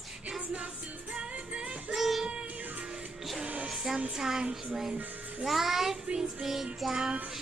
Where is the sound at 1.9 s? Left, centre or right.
Centre.